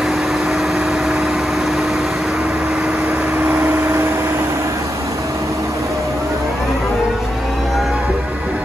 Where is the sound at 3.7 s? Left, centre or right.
Right.